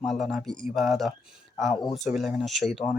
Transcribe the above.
লানা বিইবাদা। আউযু বিল্লাহি মিনাশ শাইতানির।